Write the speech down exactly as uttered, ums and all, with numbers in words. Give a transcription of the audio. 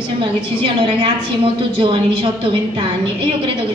Sembra che ci siano ragazzi molto giovani, diciotto venti anni, e io credo che